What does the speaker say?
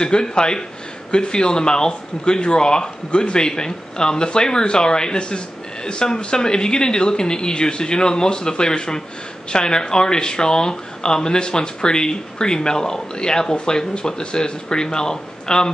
A good pipe, good feel in the mouth, good draw, good vaping. The flavor is all right. This is some. If you get into looking at eJuices, you know most of the flavors from China aren't as strong, and this one's pretty mellow. The apple flavor is what this is. It's pretty mellow.